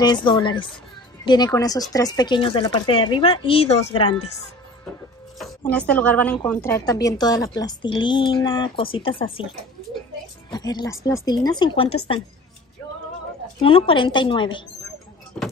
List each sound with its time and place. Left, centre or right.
0.0 s a woman's voice: centre
5.6 s a woman's voice: centre
10.5 s a woman's voice: centre
13.6 s a woman's voice: centre